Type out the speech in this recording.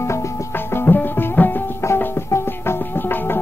(no speech)